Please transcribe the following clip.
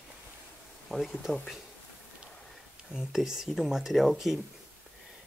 Olha que top. Um tecido, um material que